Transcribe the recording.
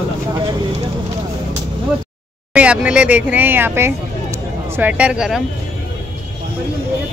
अपने लिए देख रहे हैं यहाँ पे स्वेटर गरम।